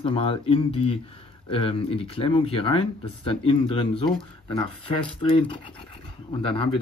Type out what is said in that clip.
Normal in die Klemmung hier rein. Das ist dann innen drin so. Danach festdrehen und dann haben wir